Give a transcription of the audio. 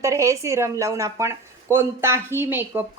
तर हे सिरम लावून आपण कोणताही मेकअप.